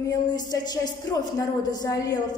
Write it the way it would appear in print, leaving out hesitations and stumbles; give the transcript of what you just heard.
Смелые сочась кровь народа заолела.